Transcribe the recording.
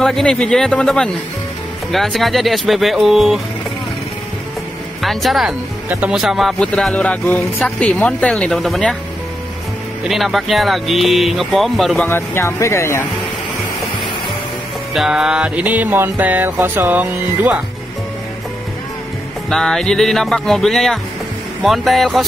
Lagi nih videonya teman-teman. Nggak sengaja di SPBU Ancaran ketemu sama Putra Luragung Sakti Montel nih teman-teman ya. Ini nampaknya lagi ngepom, baru banget nyampe kayaknya. Dan ini Montel 02. Nah, ini dia nampak mobilnya ya. Montel.